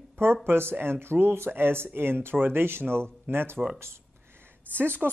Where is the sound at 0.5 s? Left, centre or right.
Right.